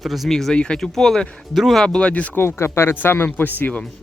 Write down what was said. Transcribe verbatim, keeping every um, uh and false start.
Зміг заїхати у поле. Друга була дисковка перед самим посівом.